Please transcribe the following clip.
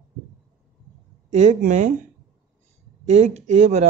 एक में एक ए बराबर।